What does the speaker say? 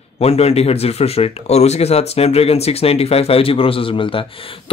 120 Hz refresh rate और उसी के साथ Snapdragon 695 5G processor मिलता है।